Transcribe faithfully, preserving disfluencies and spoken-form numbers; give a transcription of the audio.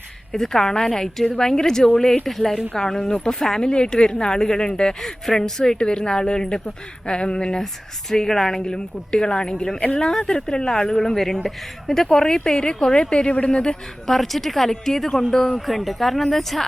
ഇത് കാണാനായിട്ട്. ഇത് ഭയങ്കര ജോളിയായിട്ട് എല്ലാവരും കാണുന്നു. ഇപ്പോൾ ഫാമിലിയായിട്ട് വരുന്ന ആളുകളുണ്ട്, ഫ്രണ്ട്സുമായിട്ട് വരുന്ന ആളുകളുണ്ട്. ഇപ്പോൾ പിന്നെ സ്ത്രീകളാണെങ്കിലും കുട്ടികളാണെങ്കിലും എല്ലാ തരത്തിലുള്ള ആളുകളും വരുന്നുണ്ട്. ഇത് കുറേ പേര് കുറേ പേര് ഇവിടുന്ന് ഇത് പറിച്ചിട്ട് കളക്ട് ചെയ്ത് കൊണ്ടുപോകുന്നുണ്ട്. കാരണം എന്താ വെച്ചാൽ.